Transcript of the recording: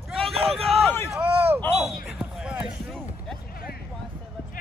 Go, go, go! Oh! Oh! That's exactly why I said let me.